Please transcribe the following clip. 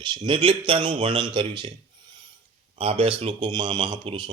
નિર્લિપ્તતાનું વર્ણન કર્યું છે. આ બે શ્લોકોમાં મહાપુરુષો.